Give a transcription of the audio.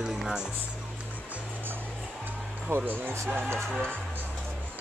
Really nice. Hold up, let me see how much more.